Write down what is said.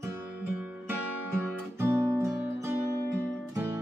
(no speech)